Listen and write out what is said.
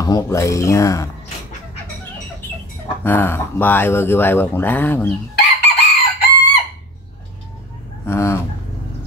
Không một lì nha. À, bay qua kia, bay qua còn đá mà. À.